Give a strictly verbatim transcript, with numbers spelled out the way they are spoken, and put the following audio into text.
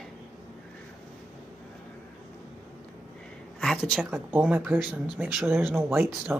I have to check like all my piercings, make sure there's no white stuff.